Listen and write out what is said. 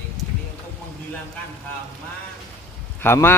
Ini untuk menghilangkan hama. Hama.